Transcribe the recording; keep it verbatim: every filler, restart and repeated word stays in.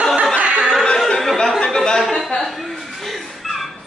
Don't go back, don't go back, don't go back, don't go back.